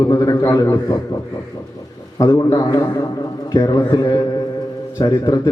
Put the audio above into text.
ന്നതിനേക്കാൾ എളുപ്പം. അതുകൊണ്ടാണ് കേരളത്തിലെ ചരിത്രത്തിൽ.